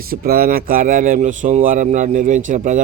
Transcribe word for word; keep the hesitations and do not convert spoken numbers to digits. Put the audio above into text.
ప్రధాన కార్యాలయంలో సోమవారం నాడు నిర్వహించిన ప్రజా.